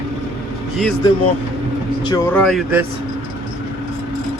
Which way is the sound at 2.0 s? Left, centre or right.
Centre.